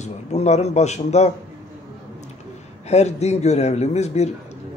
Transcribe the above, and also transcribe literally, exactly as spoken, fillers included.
Var. Bunların başında her din görevlimiz bir